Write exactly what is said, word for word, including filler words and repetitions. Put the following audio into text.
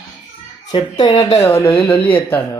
చెప్తే వినట్లేదు, లొల్లి లొల్లి చేస్తాను.